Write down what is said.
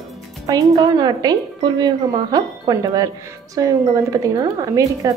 பைங்கா நாட்டை பூர்வீகமாக கொண்டவர். ஸோ இவங்க வந்து பார்த்திங்கன்னா அமெரிக்கா.